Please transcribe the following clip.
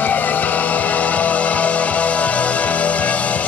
(no speech)